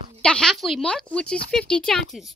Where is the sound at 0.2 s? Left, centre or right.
Centre.